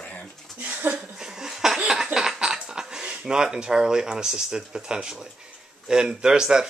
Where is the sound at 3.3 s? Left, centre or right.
Centre.